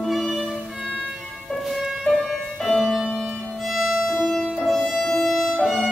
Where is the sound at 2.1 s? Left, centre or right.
Left.